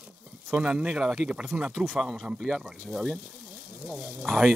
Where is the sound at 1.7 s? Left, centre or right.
Centre.